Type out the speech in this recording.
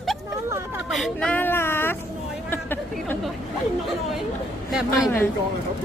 น่ารัก แบบใหม่แบบ